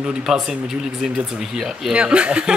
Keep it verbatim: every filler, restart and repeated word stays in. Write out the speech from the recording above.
Nur die paar Szenen mit Juli gesehen, jetzt sind wir hier. Yeah. Ja.